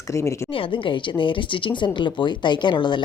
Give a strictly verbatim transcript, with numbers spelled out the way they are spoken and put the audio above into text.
Cream ഇരിക്കും. ഇനി അതും കഴിച്ച് നേരെ സ്റ്റിച്ചിങ് സെൻറ്ററിൽ പോയി തയ്ക്കാനുള്ളതെല്ലാം.